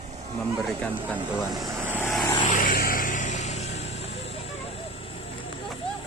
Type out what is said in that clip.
Memberikan bantuan.